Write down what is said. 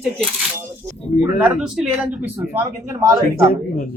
Check చేసి ఇప్పుడు నరదృష్టి లేదని చూపిస్తుంది స్వామికి, ఎందుకంటే మాల ఉంది కాబట్టి.